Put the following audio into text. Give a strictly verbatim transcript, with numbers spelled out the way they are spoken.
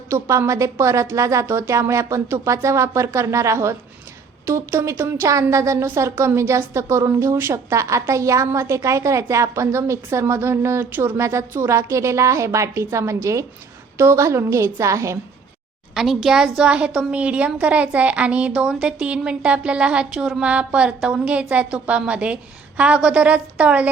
तुपामध्ये परतला जातो, त्यामुळे आपण तुपाचा वापर करणार आहोत. तूप तुम्ही तुमच्या अंदाजानुसार कमी जास्त करून घेऊ शकता. आता यामध्ये काय करायचं आहे, आपण जो मिक्सरमधून चुरम्याचा चुरा केलेला आहे बाटीचा, म्हणजे तो घालून घ्यायचा आहे. आणि गॅस जो आहे तो मीडियम करायचा आहे आणि दोन ते तीन मिनटं आपल्याला हा चुरमा परतवून घ्यायचा आहे तुपामध्ये. हा अगोदरच तळले.